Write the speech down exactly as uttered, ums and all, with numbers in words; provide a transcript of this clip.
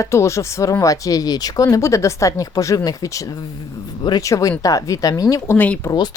Того, щоб сформувати яєчко, не буде достатніх поживних віч- речовин та вітамінів, у неї просто.